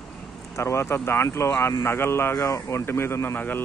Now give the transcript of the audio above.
తర్వాత దాంట్లో ఆ నగల్లాగా ఒంటి మీద ఉన్న నగల్లాగా.